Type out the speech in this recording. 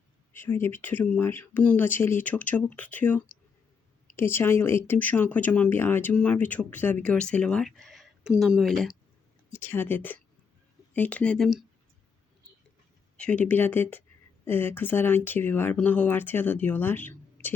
Şöyle bir türüm var. Bunun da çeliği çok çabuk tutuyor. Geçen yıl ektim. Şu an kocaman bir ağacım var ve çok güzel bir görseli var. Bundan böyle 2 adet ekledim. Şöyle bir adet kızaran kivi var. Buna hovartiya da diyorlar.